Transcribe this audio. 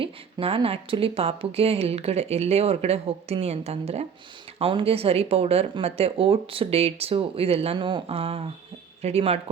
ನಾನು ಆ್ಯಕ್ಚುಲಿ ಪಾಪುಗೆ ಎಲ್ಲೇ ಹೊರಗಡೆ ಹೋಗ್ತೀನಿ ಅಂತಂದರೆ ಅವನಿಗೆ ಸರಿ ಪೌಡರ್ ಮತ್ತು ಓಟ್ಸ್, ಡೇಟ್ಸು ಇದೆಲ್ಲನೂ ರೆಡಿ ಮಾಡ್ಕೊಂಡು.